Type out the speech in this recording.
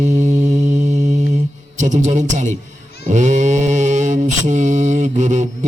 చేతులు జోడించాలి. ఓం శ్రీ గురు.